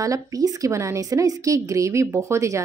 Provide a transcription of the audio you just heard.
Piece के बनाने से ना इसकी ग्रेवी बहुत ही ज़्यादा।